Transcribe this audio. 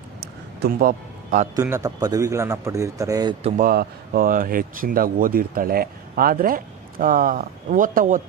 ತುಂಬ ಅತ್ಯುನ್ನತ ಪದವಿಗಳನ್ನು ಪಡೆದಿರ್ತಾರೆ, ತುಂಬ ಹೆಚ್ಚಿನ್ದಾಗಿ ಓದಿರ್ತಾಳೆ. ಆದರೆ ಓದ್ತಾ ಓದ್ತಾ.